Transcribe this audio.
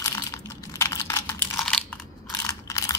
(no speech)